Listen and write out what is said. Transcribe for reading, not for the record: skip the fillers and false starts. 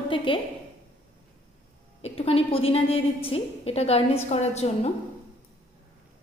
থেকে একটুখানি পুদিনা দিয়ে দিচ্ছি এটা গার্নিশ করার জন্য।